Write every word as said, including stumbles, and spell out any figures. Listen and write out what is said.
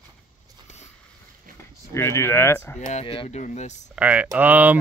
You're gonna do that? Yeah, I think we're doing this. All right. Um.